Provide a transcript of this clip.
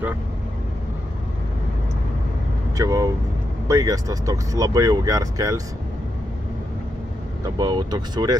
Čia va baigęs tas toks labai jau geras kelias. Dabar jau toks siauresnis.